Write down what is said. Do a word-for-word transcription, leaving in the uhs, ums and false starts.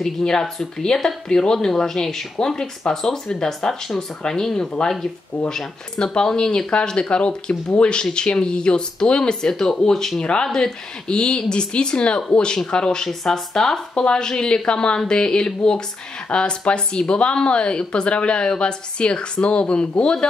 Регенерацию клеток, природный увлажняющий комплекс способствует достаточному сохранению влаги в коже. Наполнение каждой коробки больше, чем ее стоимость, это очень радует. И действительно очень хороший состав положили команды Эльбокс. Спасибо вам, поздравляю вас всех с Новым годом.